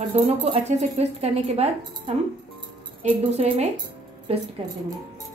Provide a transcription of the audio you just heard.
और दोनों को अच्छे से ट्विस्ट करने के बाद हम एक दूसरे में ट्विस्ट कर देंगे।